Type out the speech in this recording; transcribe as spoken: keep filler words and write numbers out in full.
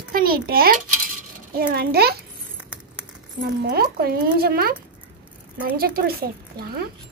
பண்ணிட்டு இதை வந்து நம்ம கொஞ்சமாக மஞ்சத்தூள் சேர்க்கலாம்.